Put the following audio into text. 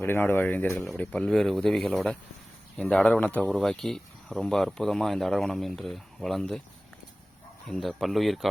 வெளிநாடு வாழ் இந்தியர்கள் அப்படி பல்வேறு உதவிகளோட இந்த அடர்வனத்தை உருவாக்கி ரொம்ப அற்புதமாக இந்த அடர்வனம் இன்று வளர்ந்து இந்த பல்லுயிர்.